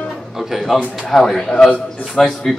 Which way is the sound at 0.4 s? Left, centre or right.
Centre.